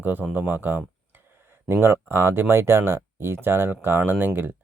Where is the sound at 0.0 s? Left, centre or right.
Right.